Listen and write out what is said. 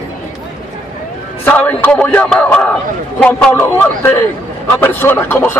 ¿Saben cómo llamaba Juan Pablo Duarte a personas como